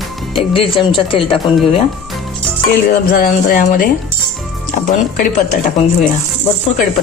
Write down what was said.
1-1.5 चमचा तेल टाकून घेऊया. तेल गरम झाल्यानंतर यामध्ये आपण कढीपत्ता टाकून घेऊया. भरपूर कढीपत्ता.